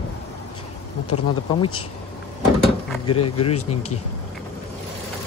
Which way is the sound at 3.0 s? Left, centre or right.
Left.